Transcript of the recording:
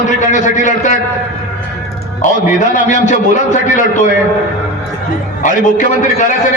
करण्यासाठी लढतायत. अहो, निदान आम्ही आमच्या मुलांसाठी लढतोय आणि मुख्यमंत्री करायचं.